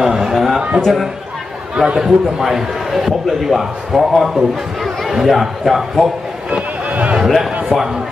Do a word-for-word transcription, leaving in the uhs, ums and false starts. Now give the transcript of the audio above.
นะฮะ เพราะฉะนั้น เราจะพูดทำไม พบเลยดีกว่า พออตุ๋ม อยากจะพบ และฟัง